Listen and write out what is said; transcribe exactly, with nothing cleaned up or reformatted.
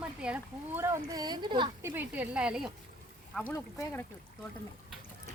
மரத்து இலை பூரா வந்து கொட்டி போயிட்டு எல்லா இலையும் அவ்வளோ குப்பையாக கிடக்குது தோட்டமே.